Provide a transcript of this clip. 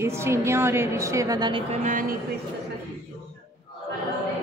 Il Signore riceva dalle tue mani questo sacrificio.